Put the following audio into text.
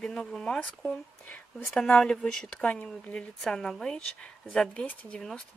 Новую маску, восстанавливающую тканевую для лица Novage за 299.